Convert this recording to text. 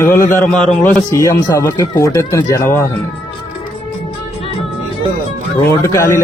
ధర్మారంలో CM సభకి పోటెత్తిన జనవాహిని. Road ఖాళీ.